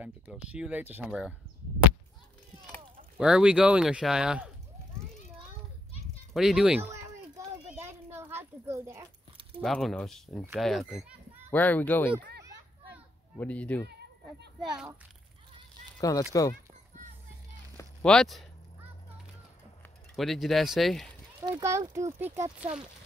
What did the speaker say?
Time to close. See you later somewhere. Where are we going, Oshaya? What are you doing? I know where we go, but I don't know how to go there. Baru knows and Jaya, I think. Where are we going? What did you do? I fell. Come on, let's go. What? What did your dad say? We're going to pick up some.